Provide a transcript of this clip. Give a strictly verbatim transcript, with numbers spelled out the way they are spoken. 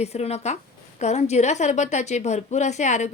विसरू नका, कारण जिरा सरबताचे भरपूर असे आरोग्य.